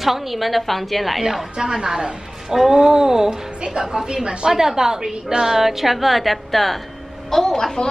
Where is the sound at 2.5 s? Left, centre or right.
Centre; by 4.6 s right.